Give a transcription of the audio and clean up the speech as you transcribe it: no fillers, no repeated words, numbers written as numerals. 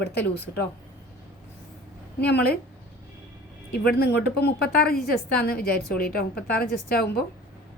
ഇവിടുത്തെ ലൂസ് കേട്ടോ. ഇനി നമ്മൾ ഇവിടുന്ന് ഇങ്ങോട്ട് ഇപ്പോൾ 36 ഇഞ്ച് ചെസ്റ്റാന്ന് വിചാരിച്ചോളൂ കേട്ടോ. 36 ചെസ്റ്റ് ആകുമ്പോൾ